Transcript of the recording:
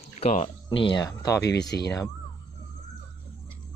ก็นี่ท่อ PVC นะครับ